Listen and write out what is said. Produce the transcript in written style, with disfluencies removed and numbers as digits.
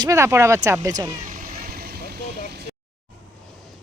তারপর আবার চাপবে, চলো।